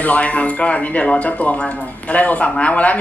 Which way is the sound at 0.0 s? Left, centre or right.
Left.